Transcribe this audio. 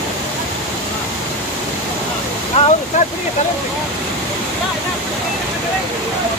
ಹೌದು ಸರ್, ಬಿಡಿ ತಲೆ.